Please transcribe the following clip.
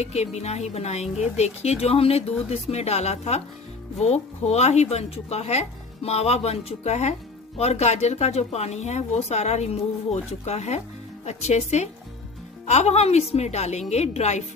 के बिना ही बनाएंगे। देखिए जो हमने दूध इसमें डाला था वो खोआ ही बन चुका है, मावा बन चुका है और गाजर का जो पानी है वो सारा रिमूव हो चुका है अच्छे से। अब हम इसमें डालेंगे ड्राई।